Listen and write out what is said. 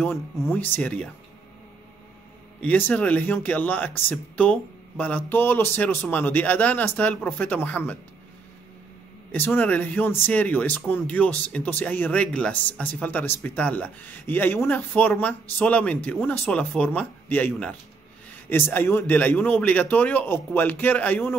Muy seria. Y esa religión que Allah aceptó para todos los seres humanos, de Adán hasta el profeta Muhammad. Es una religión seria, es con Dios. Entonces hay reglas, hace falta respetarla. Y hay una forma, solamente una sola forma de ayunar. Es del ayuno obligatorio o cualquier ayuno.